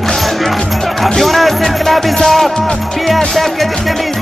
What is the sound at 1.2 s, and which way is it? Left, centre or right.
Music, centre.